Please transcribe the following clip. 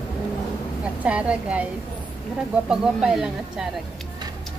Atsara, guys. Mura gwapa-gwapa ilang atsara, guys.